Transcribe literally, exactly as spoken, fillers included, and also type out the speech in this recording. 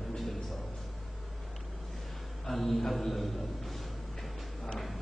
المشكلة اللي صارت. هذا.